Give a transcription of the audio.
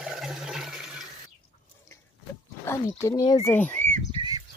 পানিটা নিয়ে যাই।